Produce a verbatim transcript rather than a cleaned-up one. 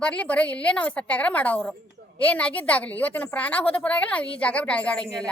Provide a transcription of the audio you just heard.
ಬರ್ಲಿ ಬರೋ ಇಲ್ಲೇ ನಾವು ಸತ್ಯಾಗ್ರಹ ಮಾಡೋರು. ಏನಾಗಿದ್ದಾಗಲಿ, ಇವತ್ತಿನ ಪ್ರಾಣ ಹೋದ ಪರವಾಗಿಲ್ಲ, ನಾವು ಈ ಜಾಗ ಬಿಟ್ಟು ಅಳಗಾಡಂಗಿಲ್ಲ.